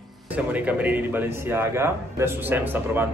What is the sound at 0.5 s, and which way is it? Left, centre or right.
Speech, centre.